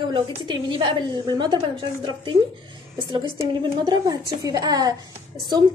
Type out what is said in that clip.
ولو جيتي تعمليه بقى بالمضرب، أنا مش عايزه اضرب تاني، بس لو جيتي تعمليه بالمضرب هتشوفي بقى السمك.